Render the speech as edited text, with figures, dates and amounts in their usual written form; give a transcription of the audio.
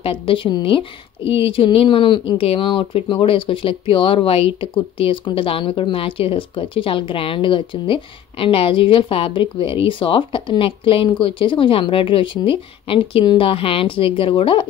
పెద్ద చున్నీ. ఈ చున్నీని మనం ఇంకేమో అవుట్ఫిట్ మీద కూడా వేసుకోవచ్చు. Like pure white kurti వేసుకుంటే దాని మీద కూడా మ్యాచ్ చేసేసుకోవచ్చు. చాలా గ్రాండ్గా వచ్చింది. And as usual fabric very soft. Neck లైన్కి వచ్చేసి కొంచెం ఎంబ్రాయిడరీ వచ్చింది. అండ్ కింద హ్యాండ్స్ దగ్గర కూడా.